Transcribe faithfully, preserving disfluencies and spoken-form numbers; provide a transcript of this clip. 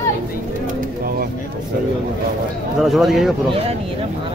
सही हो गया। ज़रा जोड़ा दिखाइएगा पूरा।